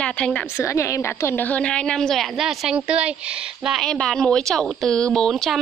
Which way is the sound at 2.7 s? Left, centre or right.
Centre.